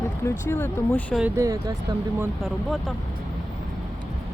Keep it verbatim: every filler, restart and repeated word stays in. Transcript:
Відключили, тому що йде якась там ремонтна робота.